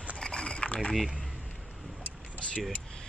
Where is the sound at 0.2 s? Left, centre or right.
Left.